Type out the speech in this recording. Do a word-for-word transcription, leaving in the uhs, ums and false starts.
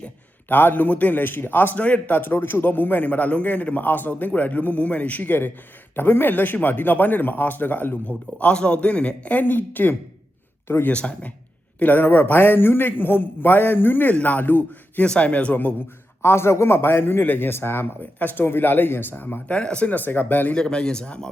တယ်ဒါကလူမှုတင်လည်းရှိတယ်။ Arsenal ရဲ့ဒါကျွန်တော်တို့တချို့သော movement တွေမှာဒါလွန်ခဲ့တဲ့နှစ်တွေမှာ Arsenal အသင်းကိုယ်တိုင်ဒီလိုမျိုး movement တွေရှိခဲ့တယ်ဒါပေမဲ့လက်ရှိမှာဒီနောက်ပိုင်းတွေမှာ Arsenal ကအဲ့လိုမဟုတ်တော့ဘူး။ Arsenal အသင်းအနေနဲ့ any team သူတို့ရင်ဆိုင်မယ်ဒီလားကျွန်တော်တို့ Bayern Munich မဟုတ် Bayern Munich လာလို့ရင်ဆိုင်မယ်ဆိုတော့မဟုတ်ဘူး။ Arsenal ကွင်းမှာ Bayern Munich လည်းရင်ဆိုင်ရမှာပဲ။ Aston Villa လည်းရင်ဆိုင်ရမှာတန်းအဆင့်နှစ်ဆယ်က Burnley လည်းကမှရင်ဆိုင်ရမှာ။